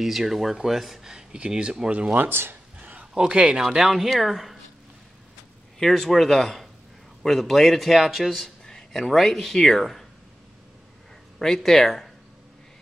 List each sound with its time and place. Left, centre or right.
0.0 s speech: centre
2.1 s speech: right
2.8 s a sound: right
3.2 s speech: right
3.6 s a man's voice: centre
5.8 s a man's voice: centre
8.6 s speech: centre
11.3 s speech: centre